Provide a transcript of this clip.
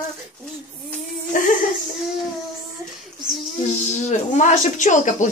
У Маши пчелка получилась.